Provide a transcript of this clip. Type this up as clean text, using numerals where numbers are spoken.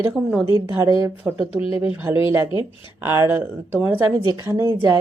এরকম নদীর ধারে ফটো তুললে বেশ ভালোই লাগে। আর তোমার হচ্ছে আমি যেখানেই যাই।